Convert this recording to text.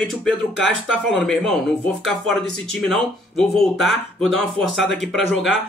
O Pedro Castro tá falando, meu irmão, não vou ficar fora desse time não, vou voltar, vou dar uma forçada aqui para jogar.